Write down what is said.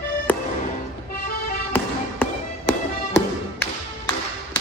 (no speech)